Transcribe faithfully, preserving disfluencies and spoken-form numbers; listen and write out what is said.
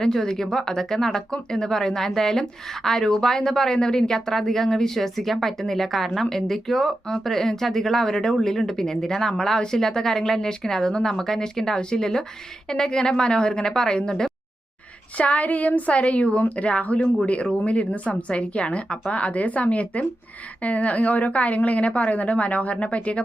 ചോദിക്കുമ്പോൾ അതൊക്കെ നടക്കും എന്ന് പറയുന്നു. എന്തായാലും ആ രൂപ എന്ന് പറയുന്നവർ എനിക്ക് അത്ര അധികം അങ്ങ് വിശ്വസിക്കാൻ പറ്റുന്നില്ല. കാരണം എന്തൊക്കെയോ ചതികൾ അവരുടെ ഉള്ളിലുണ്ട്. പിന്നെ എന്തിനാ നമ്മൾ ആവശ്യമില്ലാത്ത കാര്യങ്ങൾ അന്വേഷിക്കുന്നത്? അതൊന്നും നമുക്ക് അന്വേഷിക്കേണ്ട ആവശ്യമില്ലല്ലോ എന്നൊക്കെ ഇങ്ങനെ മനോഹർ ഇങ്ങനെ പറയുന്നുണ്ട്. ശാരിയും സരയുവും രാഹുലും കൂടി റൂമിലിരുന്ന് സംസാരിക്കുകയാണ്. അപ്പം അതേ സമയത്ത് ഓരോ കാര്യങ്ങൾ ഇങ്ങനെ പറയുന്നുണ്ട്. മനോഹറിനെ പറ്റിയൊക്കെ.